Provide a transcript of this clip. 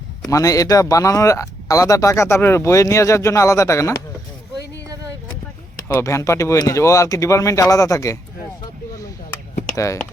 মানে এটা বানানোর আলাদা টাকা, তারপরে বয়ে নিয়ে যাওয়ার জন্য আলাদা টাকা না? বই নিয়ে যাবে ওই ভ্যান পার্টি। ও, ভ্যান পার্টি বয়ে নিয়ে যাবে। ও আর কি ডিপার্টমেন্ট আলাদা থাকে? হ্যাঁ, সব ডিপার্টমেন্ট আলাদা। তাই।